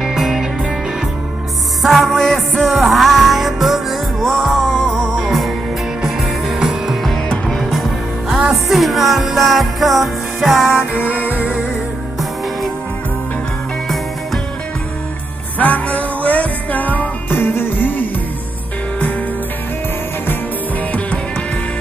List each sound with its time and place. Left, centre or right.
0.0 s music: centre
1.8 s music: centre
11.3 s music: right
15.6 s music: left